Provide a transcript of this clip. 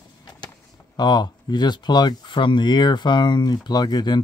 Oh, you just plug from the earphone, you plug it